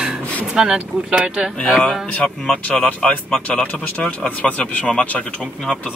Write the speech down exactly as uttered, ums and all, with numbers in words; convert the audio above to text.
Es war nicht gut, Leute. Ja, also. Ich habe einen Matcha Latte, Iced Matcha Latte bestellt. Also ich weiß nicht, ob ihr schon mal Matcha getrunken habt. Das